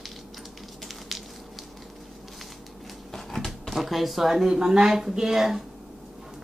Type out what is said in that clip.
Okay, so I need my knife again.